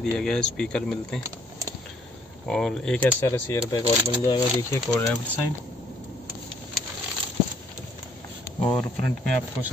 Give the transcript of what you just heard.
दिया गया है, स्पीकर मिलते हैं और एक SRS air bag और मिल जाएगा। देखिए एक और लेफ्ट साइड और फ्रंट में आपको।